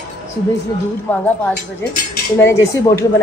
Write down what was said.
सुबह इसने दूध मांगा 5 बजे, तो मैंने जैसे ही बोतल बना।